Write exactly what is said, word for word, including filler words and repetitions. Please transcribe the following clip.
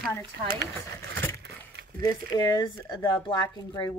Kind of tight. This is the black and gray.